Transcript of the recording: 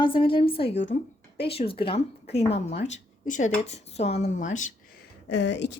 Malzemelerimi sayıyorum. 500 gram kıymam var. 3 adet soğanım var. 2